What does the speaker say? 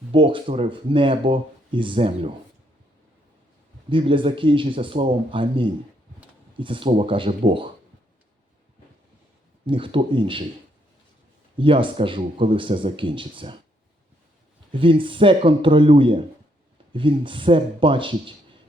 Бог створив небо і землю. Біблія закінчується словом "Амінь". І це слово каже Бог. Ніхто інший. Я скажу, коли все закінчиться. Він все контролює, Він все бачить.